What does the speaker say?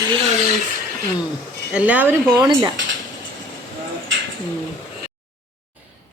എല്ലാവരും പോണില്ല.